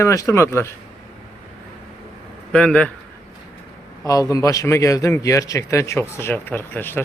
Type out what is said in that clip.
Yanaştırmadılar. Ben de aldım başımı geldim. Gerçekten çok sıcaktı arkadaşlar.